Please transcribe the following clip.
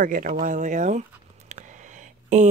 Target a while ago.